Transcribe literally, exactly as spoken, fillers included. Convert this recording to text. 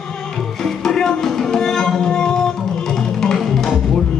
ร่มเงา ขอบคุณ